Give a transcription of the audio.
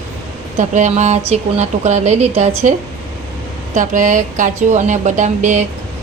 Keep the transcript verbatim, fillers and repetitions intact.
તો આપણે આમાં ચીકુના ટુકડા લઈ લીધા છે. તો આપણે કાજુ અને બદામ બે.